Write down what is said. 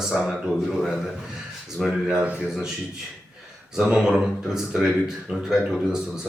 Саме договір оренди земельної ділянки, значить, за номером 33 від 03.11.